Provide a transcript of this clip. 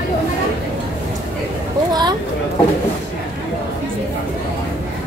Oo ah.